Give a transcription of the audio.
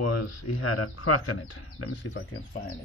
It had a crack in it. Let me see if I can find it.